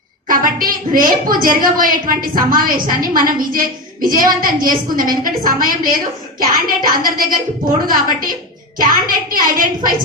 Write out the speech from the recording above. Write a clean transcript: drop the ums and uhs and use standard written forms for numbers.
కాబట్టి రేపు జరగబోయేటువంటి సమావేశాన్ని మనం విజయవంతం చేసుకుందాం. ఎందుకంటే సమయం లేదు, క్యాండిడేట్ అందరి దగ్గరికి పోడు కాబట్టి క్యాండిడేట్ ని ఐడెంటిఫై.